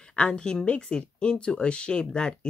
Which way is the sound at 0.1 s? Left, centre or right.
Left.